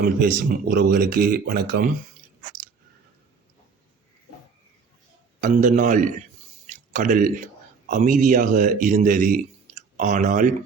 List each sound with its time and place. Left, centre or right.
0.0 s speech: right
5.4 s speech: right
6.7 s a sound: right
7.9 s a man's voice: right